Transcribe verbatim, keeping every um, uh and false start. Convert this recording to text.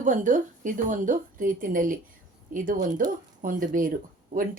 ಬಂದು ಇದು ಒಂದು ರೀತಿಯಲ್ಲಿ ಇದು ಒಂದು ಒಂದು ಬೇರು ಒಂಟಿ.